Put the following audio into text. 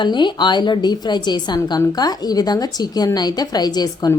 ఆయిల్లో deep fry చేశాను కనుక ఈ విధంగా చికెన్ అయితే ఫ్రై చేసుకొని.